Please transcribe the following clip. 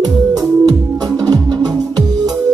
(no speech)